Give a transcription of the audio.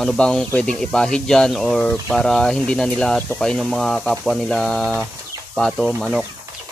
Ano bang pwedeng ipahid dyan or para hindi na nila tukain ng mga kapwa nila pato, manok.